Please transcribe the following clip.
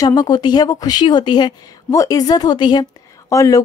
चमक होती है, वो खुशी होती है, वो इज्जत होती है। और लोगों।